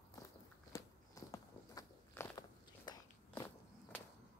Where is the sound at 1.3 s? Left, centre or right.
Centre.